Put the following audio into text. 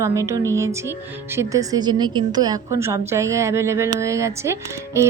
Tomato নিয়েছি। শীতের সিজনে কিন্তু এখন সব জায়গায় অ্যাভেলেবেল হয়ে গেছে। এই।